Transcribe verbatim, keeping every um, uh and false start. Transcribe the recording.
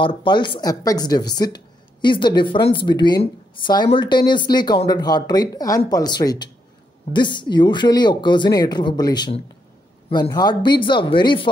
Or pulse apex deficit is the difference between simultaneously counted heart rate and pulse rate. This usually occurs in atrial fibrillation. When heartbeats are very fast,